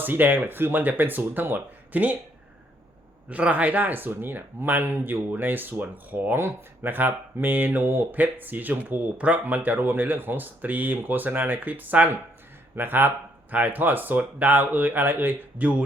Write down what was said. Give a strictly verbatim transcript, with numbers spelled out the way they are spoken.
สีแดงเนี่ยคือมันจะเป็นศูนย์ทั้งหมด ทีนี้ รายได้ส่วนนี้นะมันอยู่ในส่วนของนะครับเมนูเพชรสีชมพู เพราะมันจะรวมในเรื่องของ stream โฆษณาในคลิปสั้น นะครับ ถ่ายทอดสดดาวเอยอะไรเอยอยู่